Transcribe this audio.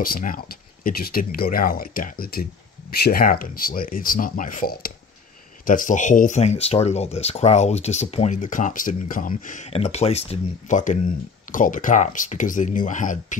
Pussing out. It just didn't go down like that. Shit happens. Like, it's not my fault. That's the whole thing that started all this. Crowell was disappointed the cops didn't come, and the place didn't fucking call the cops because they knew I had